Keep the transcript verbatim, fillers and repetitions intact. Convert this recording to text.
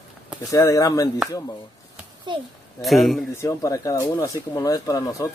Que sea de gran bendición, vamos. Sí. De gran bendición para cada uno, así como lo es para nosotros.